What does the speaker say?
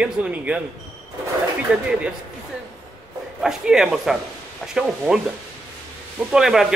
Se eu não me engano. É a filha dele, acho que é, moçada. Acho que é um Honda. Não tô lembrado.